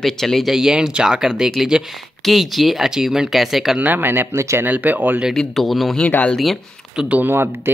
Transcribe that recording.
पे चले जाइए एंड जाकर देख लीजिए कि ये अचीवमेंट कैसे करना है। मैंने अपने चैनल पे ऑलरेडी दोनों ही डाल दिए, तो दोनों आप